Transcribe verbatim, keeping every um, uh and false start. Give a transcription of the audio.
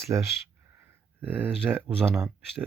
Uzanan işte.